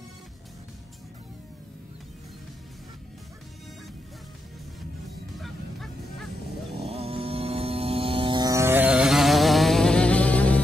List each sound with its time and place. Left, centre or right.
5.3 s honk: centre
6.8 s music: right; by 10.6 s centre